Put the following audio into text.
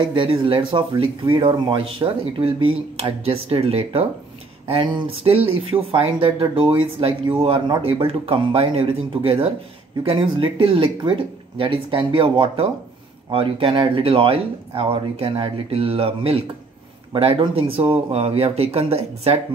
Like there is less of liquid or moisture, it will be adjusted later. And still, if you find that the dough is like you are not able to combine everything together, you can use little liquid, that is can be a water, or you can add little oil, or you can add little milk. But I don't think so. We have taken the exact